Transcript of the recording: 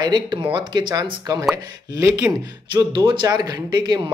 Direct मौत के chance कम है, लेकिन जो 2-4 घंटे के।